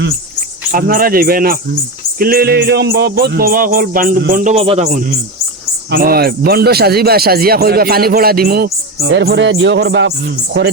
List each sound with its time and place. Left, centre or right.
0.7 s speech: right